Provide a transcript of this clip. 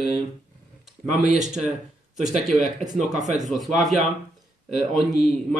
Mamy jeszcze coś takiego jak Etnocafe z Wrocławia. Oni